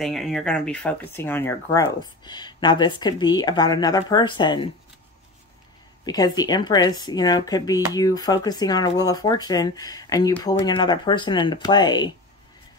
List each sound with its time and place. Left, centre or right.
0.0 s speech: centre
6.0 s speech: centre